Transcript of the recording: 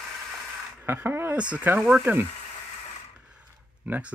Haha, this is kind of working. Next.